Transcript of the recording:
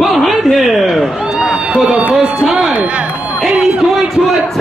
Behind him for the first time, and he's going to